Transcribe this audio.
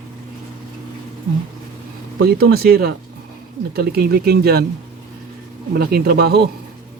Pag ito nasira, nagkaliking-liking dyan, malaking trabaho.